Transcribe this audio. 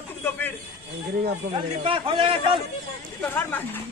Anchoring आपको मिलेगा। हो जाएगा, चल।